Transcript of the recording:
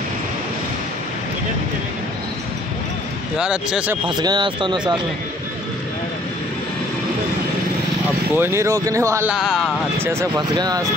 यार अच्छे से फंस गए आज दोनों साथ में, अब कोई नहीं रोकने वाला, अच्छे से फंस गए आज।